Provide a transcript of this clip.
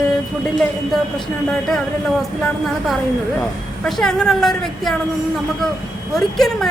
ഫുഡിൽ എന്തോ പ്രശ്നം ഉണ്ടായിട്ട് അവരെല്ലാം ഹോസ്പിറ്റലാണെന്നാണ് പറയുന്നത്. പക്ഷെ അങ്ങനെയുള്ള ഒരു വ്യക്തിയാണെന്നൊന്നും നമുക്ക് ഒരിക്കലും.